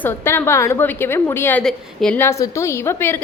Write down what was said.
சொத்தை நம்ம அனுபவிக்கவே முடியாது, எல்லா சொத்தும் இவ பேருக்கு.